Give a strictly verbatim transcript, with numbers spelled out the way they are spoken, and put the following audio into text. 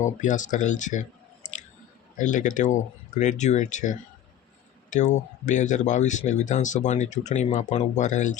અભ્યાસ કરેલ છે, એટલે કે તેઓ ગ્રેજ્યુએટ છે. તેઓ બે હજાર બાવીસની વિધાનસભાની ચૂંટણીમાં પણ ઊભા રહેલ.